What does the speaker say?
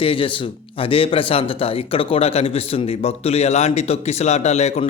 తేజస్సు, అదే ప్రశాంతత ఇక్కడ కూడా కనిపిస్తుంది. భక్తులు ఎలాంటి తొక్కిసలాట లేకుండా.